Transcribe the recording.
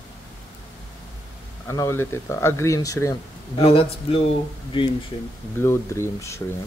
Ano ulit ito? Ah, green shrimp. Blue. That's blue dream shrimp. Blue dream shrimp.